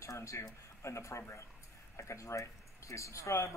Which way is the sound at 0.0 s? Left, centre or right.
Left.